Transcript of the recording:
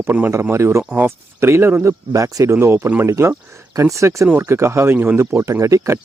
Open பண்ணுற மாதிரி வரும். ஆஃப் ட்ரெய்லர் வந்து பேக் சைடு வந்து ஓப்பன் பண்ணிக்கலாம். கன்ஸ்ட்ரக்ஷன் ஒர்க்குக்காக அவங்க வந்து போட்டங்காட்டி கட்.